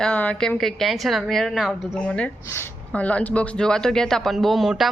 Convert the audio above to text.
કેમ કે ક્યાંય છે ને મેળ ના આવતું હતું મને. લંચ બોક્સ જોવા તો ગયા હતા, પણ બહુ મોટા.